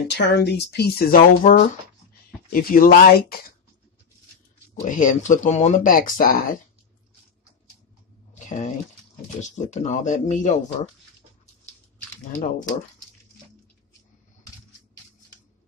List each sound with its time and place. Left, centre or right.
0.1 s speech: left
4.8 s speech: left
8.5 s speech: left
12.3 s speech: left